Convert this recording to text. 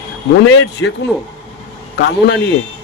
মনের যে কোনো কামনা নিয়ে।